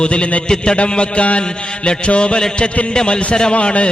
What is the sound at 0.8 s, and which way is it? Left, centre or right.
A man's voice, left.